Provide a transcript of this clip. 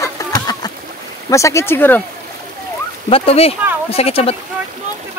Masakit siguro. Bato be. Masakit sa bato.